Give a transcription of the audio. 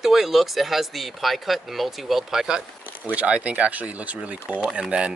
The way it looks, it has the pie cut, the Multiweld pie cut, which I think actually looks really cool. And then